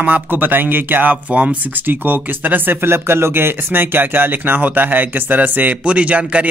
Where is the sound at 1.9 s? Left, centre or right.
Right.